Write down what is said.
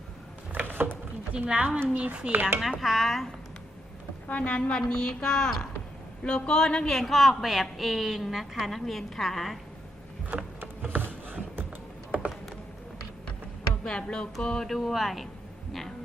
จริงๆแล้วมันมีเสียงนะคะ เพราะนั้นวันนี้ก็ โลโก้นักเรียนก็ออกแบบเองนะคะ นักเรียนค่ะ ออกแบบโลโก้ด้วยนะ